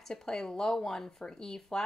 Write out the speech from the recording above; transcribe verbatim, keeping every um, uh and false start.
To play low one for E flat.